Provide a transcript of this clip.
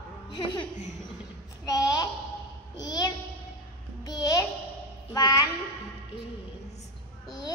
Say if this one It is. Is.